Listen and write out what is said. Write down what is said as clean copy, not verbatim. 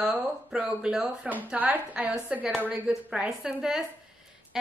Pro Glow from Tarte. I also get a really good price on this.